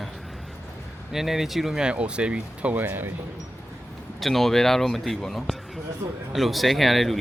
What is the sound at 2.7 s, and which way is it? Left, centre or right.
Speech, right.